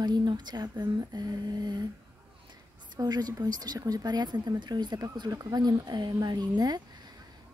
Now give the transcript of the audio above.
Maliną chciałabym stworzyć, bądź też jakąś wariację na temat robić zapachu z lokowaniem maliny.